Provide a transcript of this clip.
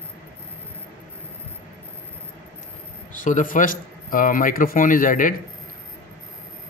So the first microphone is added.